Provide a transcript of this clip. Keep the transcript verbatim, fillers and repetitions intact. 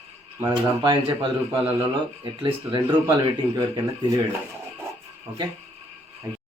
మనం సంపాదించే పది రూపాయలలో అట్లీస్ట్ రెండు రూపాయలు పెట్టి ఇంకెవరికైనా తిండి పెడదాం. ఓకే.